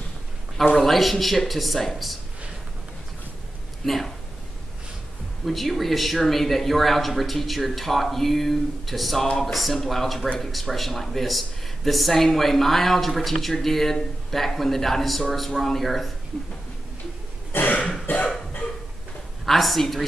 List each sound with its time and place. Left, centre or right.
0.7 s speech: centre
3.8 s speech: centre
5.4 s speech: centre
17.5 s cough: left
18.0 s cough: left
19.4 s speech: centre